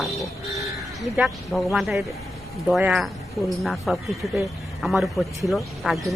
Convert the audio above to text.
পারবো। যাক, ভগবানের দয়া করুণা সব কিছুতে আমার উপর ছিল, তার জন্য।